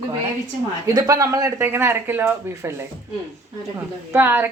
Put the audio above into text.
ഇത് വേവിച്ച് മാറ്റാം. ഇതിപ്പോ നമ്മൾ എടുത്തേക്കുന്ന 1/2 കിലോ ബീഫല്ലേ? 1/2 കിലോ. ഇപ്പൊ 1/2.